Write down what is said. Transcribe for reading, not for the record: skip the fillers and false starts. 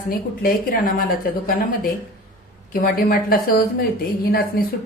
कुठल्याही किराणा मालाच्या दुकानामध्ये किंवा डीमार्टला सहज मिळते. ही नाचणी.